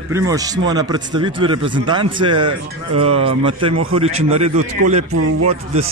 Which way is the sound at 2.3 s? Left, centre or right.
Right.